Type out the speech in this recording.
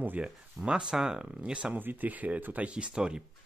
Mówię, masa niesamowitych tutaj historii.